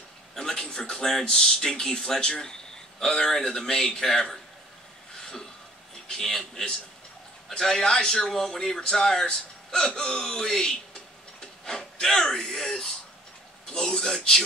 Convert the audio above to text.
I'm looking for Clarence Stinky Fletcher. Other end of the main cavern. You can't miss him. I tell you, I sure won't when he retires. Hoo-hoo-ee! There he is! Blow that.